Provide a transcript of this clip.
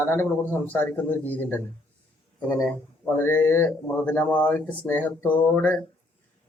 സാധാരണ നമ്മളോട് സംസാരിക്കുന്ന ഒരു രീതി ഉണ്ടല്ലോ, എങ്ങനെ വളരെ മൃദുലമായിട്ട് സ്നേഹത്തോടെ.